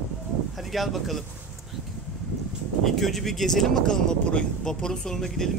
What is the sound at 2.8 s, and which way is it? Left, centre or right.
Speech, centre.